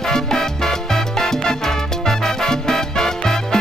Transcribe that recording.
(no speech)